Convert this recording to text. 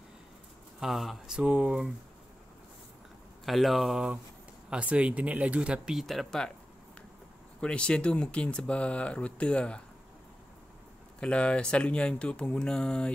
So kalau rasa internet laju tapi tak dapat connection tu, mungkin sebab router lah. Kalau selalunya untuk pengguna.